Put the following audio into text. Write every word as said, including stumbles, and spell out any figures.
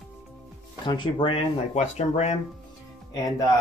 Country brand, like Western brand. And uh,